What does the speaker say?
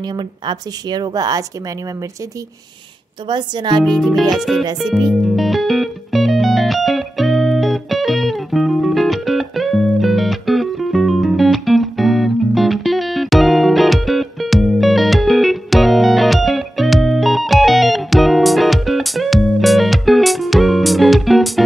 में आपसे शेयर होगा। आज के मेन्यू में मिर्चें थी। तो बस जनाब यही थी मेरी आज की रेसिपी।